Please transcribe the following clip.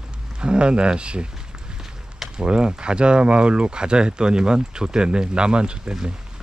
하나씩. 뭐야, 가자 마을로 가자 했더니만 좆됐네. 나만 좆됐네.